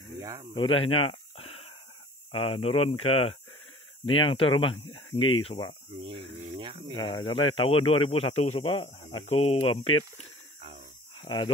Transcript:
Udah nya nurun ke niang tu rumah Nggi suba. Jalai taun 2001 suba aku ampit.